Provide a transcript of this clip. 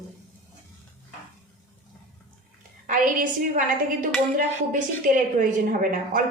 আর এই রেসিপি বানাতে কিন্তু বন্ধুরা খুব বেশি তেলের প্রয়োজন হবে না, অল্প।